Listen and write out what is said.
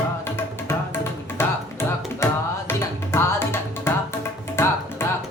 ধা দিনাং ধা দিনাং ধা ধা দিনাং ধা দিনাং ধা ধা।